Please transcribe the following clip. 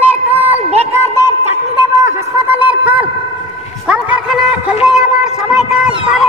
Call, বেকারদের চাকরি দেব, হাসপাতালের ফল, কলকারখানা খুলবে আবার, সবাই কাজ পাবে।